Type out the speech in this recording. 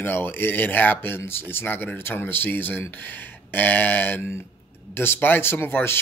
It happens. It's not going to determine the season. And despite some of our